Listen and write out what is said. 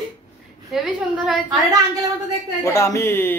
Heavy সুন্দর হয়েছে। আর এটা আঙ্কেলের মতো দেখতে। ওটা আমি।